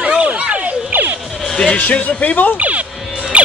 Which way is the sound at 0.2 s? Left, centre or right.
Right.